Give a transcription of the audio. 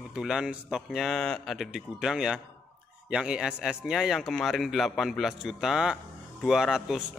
Kebetulan stoknya ada di gudang ya. Yang ISS-nya yang kemarin 18 juta 200.